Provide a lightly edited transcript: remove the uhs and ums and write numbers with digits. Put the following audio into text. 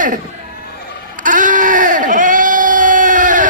Hey!